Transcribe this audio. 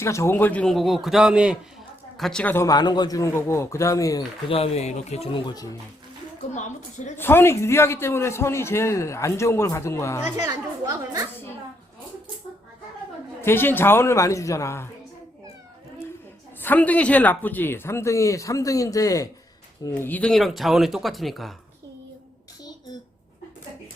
적은 걸 주는 거고, 그 다음에 가치가 더 많은 걸 주는 거고, 그 다음에 이렇게 주는 거지. 그럼 아무튼 쟤네 선이 유리하기 때문에 선이 제일 안 좋은 걸 받은 거야. 내가 제일 안 좋은 거야 그러면? 대신 자원을 많이 주잖아. 3등이 제일 나쁘지. 3등이 3등인데 2등이랑 자원이 똑같으니까. 키읔.